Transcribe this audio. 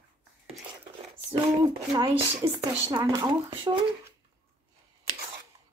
So, gleich ist der Schleim auch schon.